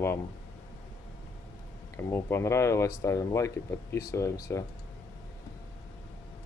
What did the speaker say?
Вам. Кому понравилось, ставим лайки, подписываемся.